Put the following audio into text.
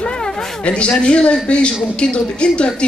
En die zijn heel erg bezig om kinderen op interactieve